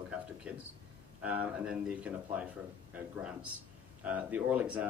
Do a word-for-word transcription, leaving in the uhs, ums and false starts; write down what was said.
Look after kids, um, and then you can apply for uh, grants. Uh, the oral exam.